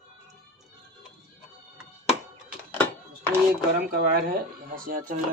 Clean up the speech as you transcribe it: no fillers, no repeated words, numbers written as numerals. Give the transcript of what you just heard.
दोस्तों ये गर्म का वायर है, यहाँ से यहाँ चल।